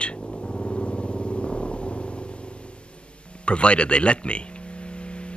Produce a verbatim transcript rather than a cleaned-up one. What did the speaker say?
Provided they let me.